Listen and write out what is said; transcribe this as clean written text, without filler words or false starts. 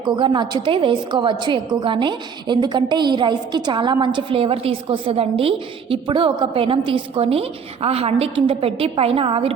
ఎక్కువగా నచ్చితే వేసుకోవచ్చు ఎక్కువగానే, ఎందుకంటే ఈ రైస్కి చాలా మంచి ఫ్లేవర్ తీసుకొస్తుందండి. ఇప్పుడు ఒక పెనం తీసుకొని ఆ హండి కింద పెట్టి పైన ఆవిరి.